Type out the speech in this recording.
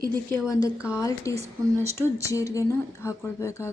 ಇದಕ್ಕೆ ಒಂದು 1/4 ಟೀ ಸ್ಪೂನ್ನಷ್ಟು ಜೀರಿಗೆನ ಹಾಕ್ಕೊಳ್ಬೇಕಾಗುತ್ತೆ.